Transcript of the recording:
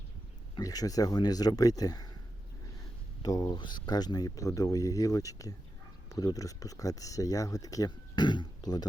Якщо цього не зробити, то з кожної плодової гілочки будуть розпускатися ягодки.